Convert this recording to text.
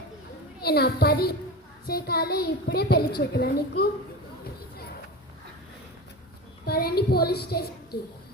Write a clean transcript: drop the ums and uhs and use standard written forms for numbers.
నా 10 కాలే, ఇప్పుడే పెళ్లి చూపులా నీకు? పదండి పోలీస్ స్టేషన్కి.